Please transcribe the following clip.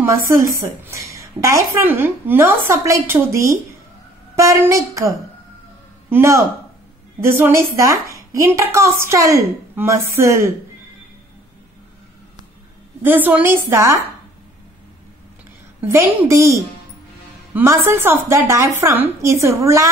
Muscles. Diaphragm nerve supply to the phrenic nerve. This one is the intercostal muscle. This one is the, when the muscles of the diaphragm is relaxed.